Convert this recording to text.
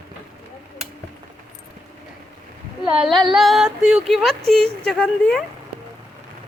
লা লা লা, তুই কি পাচ্ছিস যখন দিয়ে?